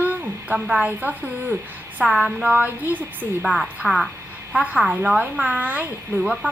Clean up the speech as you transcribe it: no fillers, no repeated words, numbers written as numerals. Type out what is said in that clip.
งกำไรก็คือ 324 บาทค่ะ ถ้าขาย100ไม้หรือว่า